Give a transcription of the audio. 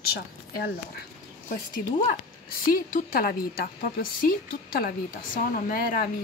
E allora, questi due sì tutta la vita, proprio sì tutta la vita, sono meravigliosi.